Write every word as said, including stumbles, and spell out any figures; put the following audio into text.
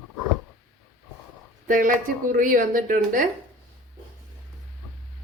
തിളച്ച് കുറുകി വന്നിട്ടുണ്ട്.